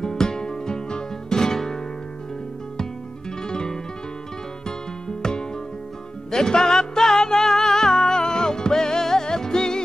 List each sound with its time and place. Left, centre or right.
0.0 s music: centre
2.8 s music: left